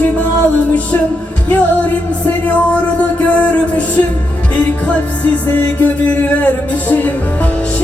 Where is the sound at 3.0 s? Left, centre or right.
Centre.